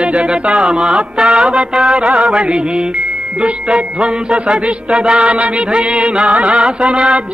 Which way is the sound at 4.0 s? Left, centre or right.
Centre.